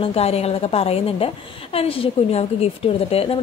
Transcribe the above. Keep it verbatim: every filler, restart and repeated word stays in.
കാര്യങ്ങളെന്നൊക്കെ പറയുന്നുണ്ട്. അതിനുശേഷം കുഞ്ഞുവാവക്ക് ഗിഫ്റ്റ് കൊടുത്തിട്ട് നമ്മുടെ